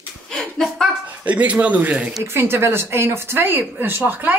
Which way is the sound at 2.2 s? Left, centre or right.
Right.